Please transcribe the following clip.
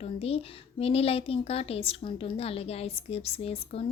ఉంటుంది. వెనీలా అయితే ఇంకా టేస్ట్గా ఉంటుంది. అలాగే ఐస్ క్యూబ్స్ వేసుకొని.